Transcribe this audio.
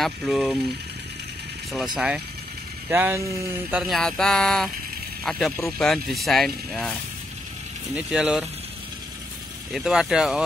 Belum selesai dan ternyata ada perubahan desain ya. Ini dia lur. Itu ada.